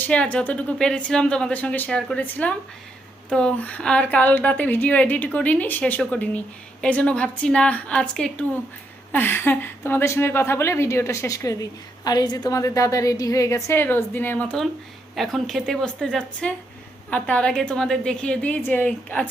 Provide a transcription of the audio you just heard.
আর যতটুকু পেরেছিলাম তোমাদের সঙ্গে শেয়ার করেছিলাম। তো আর কাল রাতে ভিডিও এডিট করিনি, শেষও করিনি, এই জন্য ভাবছি না আজকে একটু তোমাদের সঙ্গে কথা বলে ভিডিওটা শেষ করে দিই। আর এই যে তোমাদের দাদা রেডি হয়ে গেছে রোজ দিনের মতন, এখন খেতে বসতে যাচ্ছে। আর তার আগে তোমাদের দেখিয়ে দিই যে আজ।